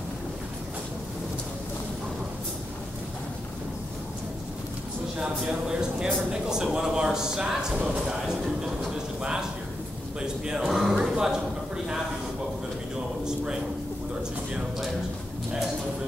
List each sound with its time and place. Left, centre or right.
5.4 s speech: centre
10.7 s speech: centre